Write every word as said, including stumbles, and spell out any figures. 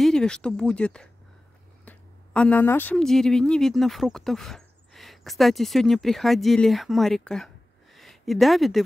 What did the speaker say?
Дереве что будет. А на нашем дереве не видно фруктов. Кстати, сегодня приходили Марика и Давиды.